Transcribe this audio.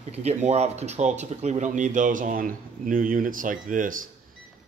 It can get more out of control. Typically, we don't need those on new units like this.